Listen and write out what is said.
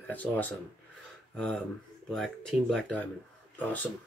That's awesome. Team Black Diamond. Awesome.